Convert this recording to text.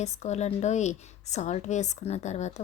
వేసుకోవాలండోయ్. Salt వేసుకున్న తర్వాత.